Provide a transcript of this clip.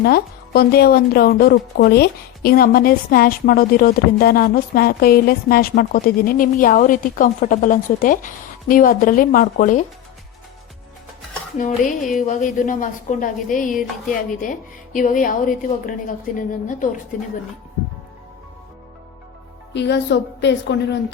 ಒಂದೇ ಒಂದು ರೌಂಡು ರುಬ್ಕೊಳ್ಳಿ. ಈಗ ನಮ್ಮನೆ ಸ್ಮ್ಯಾಶ್ ಮಾಡೋದಿರೋದ್ರಿಂದ ನಾನು ಕೈಯಲ್ಲೇ ಸ್ಮ್ಯಾಶ್ ಮಾಡ್ಕೋತಿದ್ದೀನಿ. ನಿಮ್ಗೆ ಯಾವ ರೀತಿ ಕಂಫರ್ಟಬಲ್ ಅನಿಸುತ್ತೆ ನೀವು ಅದರಲ್ಲಿ ಮಾಡ್ಕೊಳ್ಳಿ. ನೋಡಿ, ಇವಾಗ ಇದನ್ನು ಮಸ್ಕೊಂಡಾಗಿದೆ, ಈ ರೀತಿ ಆಗಿದೆ. ಇವಾಗ ಯಾವ ರೀತಿ ಒಗ್ಗರಣೆಗೆ ಹಾಕ್ತೀನಿ ಅನ್ನೋದನ್ನ ತೋರಿಸ್ತೀನಿ ಬನ್ನಿ. ಈಗ ಸೊಪ್ಪು ಬೇಯಿಸ್ಕೊಂಡಿರುವಂಥ.